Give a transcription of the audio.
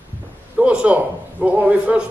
Då så, då har vi först.